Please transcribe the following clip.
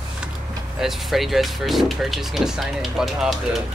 As Freddie Dread's first purchase, gonna sign it and bunny hop the.